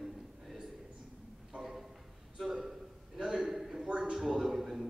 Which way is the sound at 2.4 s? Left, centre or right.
Centre.